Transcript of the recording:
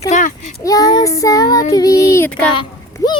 Я весела квітка.